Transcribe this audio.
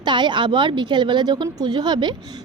তাই আবার বিকেলবেলা যখন পুজো হবে।